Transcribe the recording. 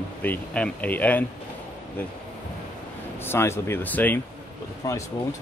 The MAN, the size will be the same, but the price won't.